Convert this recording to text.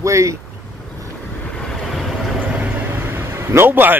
Way. Nobody.